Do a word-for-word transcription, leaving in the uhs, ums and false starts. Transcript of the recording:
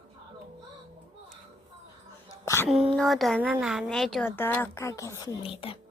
다운로드는 안 해주도록 하겠습니다.